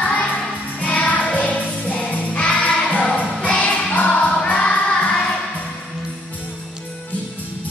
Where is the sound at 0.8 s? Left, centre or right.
Left.